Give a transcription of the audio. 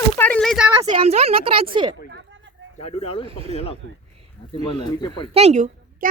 ઉપાડીને લઈ જવા છે. આમ જો, નકરા જ છે. જાડુ ડાળું પકડી હલાવતું. ક્યાં ગયું?